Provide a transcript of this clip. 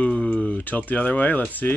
Tilt the other way. Let's see.